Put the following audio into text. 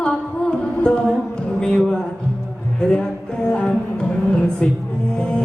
คุณ ต้องมีวัน รักกันสิแม่